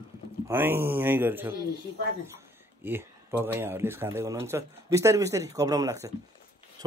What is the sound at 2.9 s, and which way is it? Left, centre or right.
Speech, centre.